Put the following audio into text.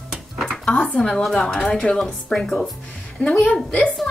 Awesome, I love that one. I like her little sprinkles. And then we have this